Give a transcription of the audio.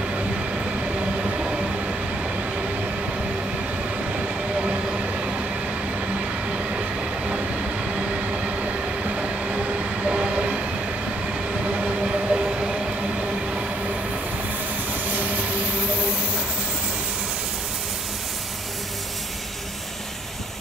(no speech)